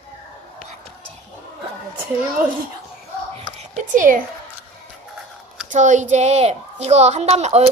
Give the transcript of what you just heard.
제일 멀리야. 그치? 저 이제 이거 한 다음에 얼굴.